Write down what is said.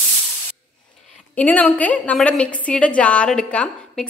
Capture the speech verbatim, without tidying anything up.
ഇനി നമുക്ക് നമ്മുടെ മിക്സിയുടെ ജാർ എടുക്കാം.